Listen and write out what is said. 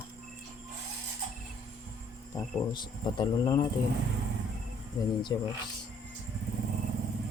Tapos patalon lang natin. Ganyan siya, Paps.